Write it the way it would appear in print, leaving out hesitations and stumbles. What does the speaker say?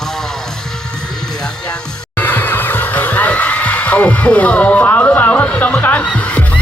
สีเหลืองยัง โอ้โหฟาวล์หรือเปล่าครับกรรมการ